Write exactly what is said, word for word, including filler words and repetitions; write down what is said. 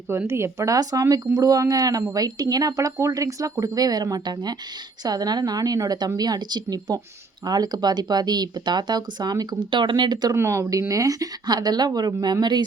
வந்து எப்படா சாமி கும்பிடுவாங்க, நம்ம வெயிட்டிங். ஏன்னா அப்போல்லாம் கூல்ட்ரிங்க்ஸ்லாம் கொடுக்கவே வேற மாட்டாங்க. ஸோ அதனால் நானும் என்னோடய தம்பியும் அடிச்சிட்டு நிற்போம், ஆளுக்கு பாதி பாதி, இப்போ தாத்தாவுக்கு சாமி கும்பிட்ட உடனே எடுத்துடணும் அப்படின்னு. அதெல்லாம் ஒரு மெமரிஸ்.